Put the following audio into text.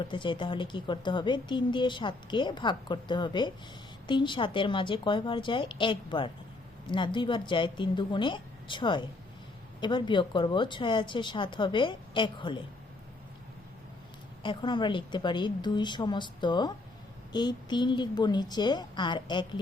করতে চাই তাহলে কি করতে হবে? 3 দিয়ে 7কে ভাগ করতে হবে। 3 7-এর মাঝে কয়বার যায়? একবার না, দুইবার যায়। 3 দুগুণে 6। এবার বিয়োগ করব, 6 আছে 7 হবে 1 হলে। এখন আমরা লিখতে পারি 2 সমস্ত, এই 3 লিখব নিচে আর 1।